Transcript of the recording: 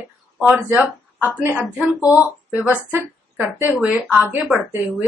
और जब अपने अध्ययन को व्यवस्थित करते हुए आगे बढ़ते हुए।